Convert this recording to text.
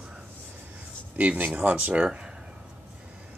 Evening hunts there.